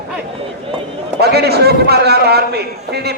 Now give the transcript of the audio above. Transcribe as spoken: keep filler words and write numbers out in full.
పగిడి శివకుమార్ గారు, army. TDP.